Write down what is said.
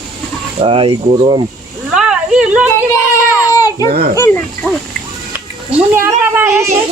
এই গরম। না। মুনি আর বাবা এসে।